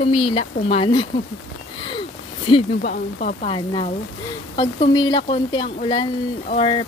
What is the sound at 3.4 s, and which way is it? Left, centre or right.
Speech, left.